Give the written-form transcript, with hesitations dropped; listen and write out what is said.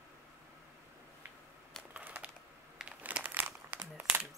This is